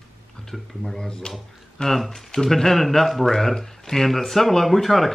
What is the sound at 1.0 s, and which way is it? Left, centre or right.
Speech, left.